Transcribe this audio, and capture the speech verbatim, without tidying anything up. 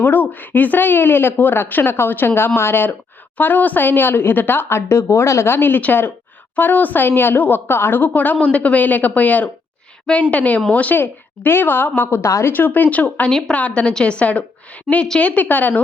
దేవుడు ఇజ్రాయేలీలకు రక్షణ కవచంగా మారారు. ఫరో సైన్యాలు ఎదుట అడ్డుగోడలుగా నిలిచారు. ఫరో సైన్యాలు ఒక్క అడుగు కూడా ముందుకు వేయలేకపోయారు. వెంటనే మోషే, దేవా మాకు దారి చూపించు అని ప్రార్థన చేశాడు. నీ చేతి కర్రను.